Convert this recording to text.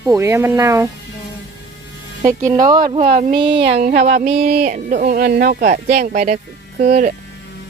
ปลูกเนี่ยมันเน่า เฮ็ดกินโลดเพื่อมีหยังถ้าว่ามีอันเฮาก็แจ้งไปเด้อคือ